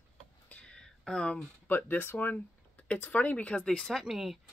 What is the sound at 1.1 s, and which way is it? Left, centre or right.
Speech, centre.